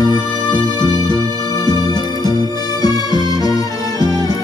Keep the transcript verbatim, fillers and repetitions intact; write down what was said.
(no speech)